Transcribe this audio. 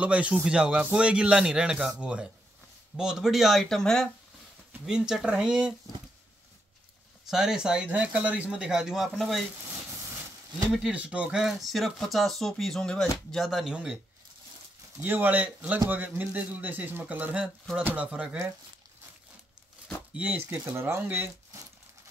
लो भाई, सूख जाओगा, कोई गिल्ला नहीं रहने का वो है। बहुत बढ़िया आइटम है, विंचेस्टर है ये, सारे साइज हैं। कलर इसमें दिखा दूँ आपने भाई, लिमिटेड स्टॉक है, सिर्फ 50-100 पीस होंगे भाई, ज़्यादा नहीं होंगे। ये वाले लगभग मिलते जुलते से इसमें कलर है, थोड़ा थोड़ा फर्क है। ये इसके कलर आओगे।